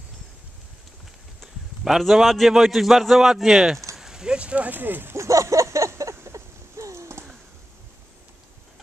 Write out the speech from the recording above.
Bardzo ładnie, Wojtuś, bardzo ładnie. Jedź trochę ty.